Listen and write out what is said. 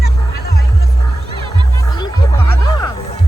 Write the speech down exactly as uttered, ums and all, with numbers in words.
এগুলো কি বাদাম?